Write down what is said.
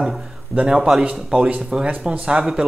O Daniel Paulista foi o responsável pelo